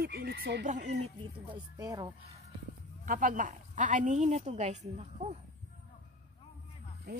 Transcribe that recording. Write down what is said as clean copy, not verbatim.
Init, sobrang init dito guys. Pero kapag aanihin na to guys, nako.